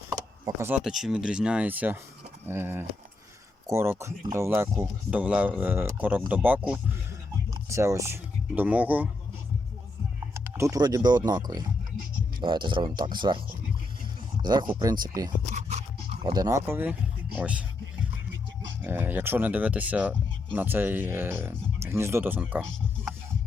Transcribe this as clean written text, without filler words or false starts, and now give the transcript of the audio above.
Показати, чим відрізняється корок до влеку, корок до баку. Це ось до мого. Тут вроді би однакові. Давайте зробимо так, зверху. Зверху, в принципі, одинакові. Ось. Якщо не дивитися на цей гніздо до замка.